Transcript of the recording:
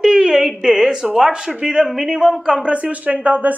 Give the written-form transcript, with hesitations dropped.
28 days, what should be the minimum compressive strength of the